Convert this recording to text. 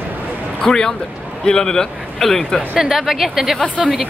Koriander. Gillar ni det? Eller inte? Den där baguetten, det var så mycket.